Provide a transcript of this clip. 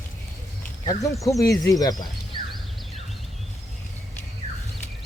একদম খুব ইজি ব্যাপার।